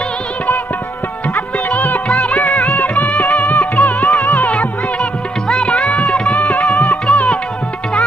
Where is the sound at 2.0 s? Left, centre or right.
Centre.